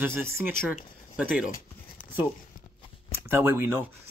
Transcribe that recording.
There's a signature potato. So that way we know.